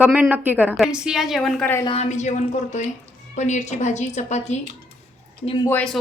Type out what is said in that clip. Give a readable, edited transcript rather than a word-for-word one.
Comment नक्की करा. Friends, या जेवण करायला. आम्ही जेवण करतोय. पनीरची भाजी, चपाती, निंबू आहे.